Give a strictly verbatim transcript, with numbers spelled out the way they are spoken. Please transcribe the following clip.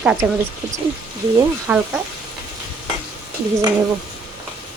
কাঁচামরিচ কুচি দিয়ে হালকা ভেজে নেব।